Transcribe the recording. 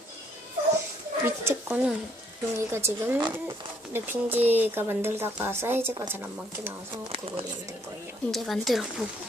밑에 거는 종이가 지금 랩핑지가 만들다가 사이즈가 잘 안 맞게 나와서 그걸 만든 거예요. 이제 만들어.